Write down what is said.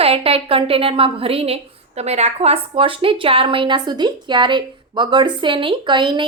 Airtight કન્ટેનરમાં ભરીને તમે રાખો આ સ્ક્વોશને 4 મહિના સુધી, ક્યારે બગડશે નહીં, કંઈ નહીં.